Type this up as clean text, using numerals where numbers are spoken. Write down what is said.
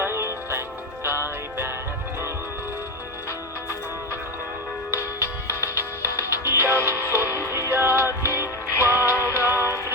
แต่งกายแบบนี้ ยำสนธยาทิวาราต